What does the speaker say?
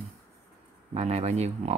Bài này bao nhiêu? 1.